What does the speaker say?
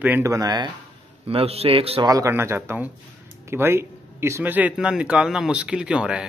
Paint बनाया है। मैं उससे एक सवाल करना चाहता हूँ कि भाई इसमें से इतना निकालना मुश्किल क्यों हो रहा है?